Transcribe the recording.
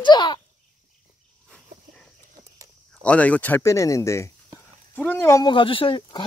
아, 나 이거 잘 빼내는데. 부르님 한번 가주세요.